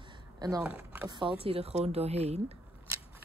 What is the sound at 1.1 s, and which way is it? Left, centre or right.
A woman's voice, centre.